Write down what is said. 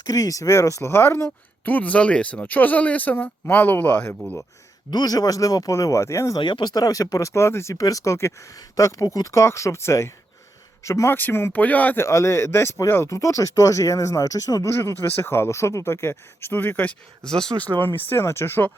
Скрізь виросло гарно, тут залисано. Що залисано? Мало влаги було. Дуже важливо поливати. Я не знаю, я постарався порозкладати ці пирскалки так по кутках, щоб максимум поляти, але десь поляло. Тут щось теж, я не знаю, щось воно дуже тут висихало. Що тут таке? Чи тут якась засушлива місцина, чи що?